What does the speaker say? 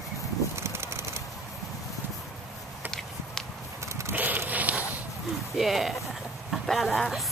Yeah, badass.